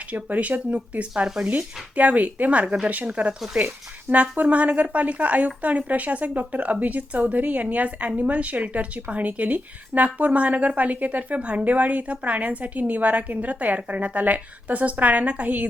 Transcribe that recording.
राष्ट्रीय परिषद नुकतीच पार पडली, त्यावेळी ते मार्गदर्शन करत होते. नागपूर महानगरपालिका आयुक्त आणि प्रशासक डॉक्टर अभिजित चौधरी यांनी आज ॲनिमल शेल्टरची पाहणी केली. नागपूर महानगरपालिकेतर्फे भांडेवाडी इथं प्राण्यांसाठी निवारा केंद्र तयार करण्यात आलंय. तसंच प्राण्यांना काही